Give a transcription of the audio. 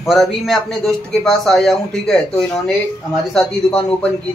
और अभी मैं अपने दोस्त के पास आया हूँ, ठीक है। तो इन्होंने हमारे साथ ही दुकान ओपन की।